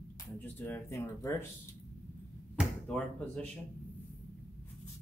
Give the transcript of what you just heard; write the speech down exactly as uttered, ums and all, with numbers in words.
And just do everything reverse. Put the door in position.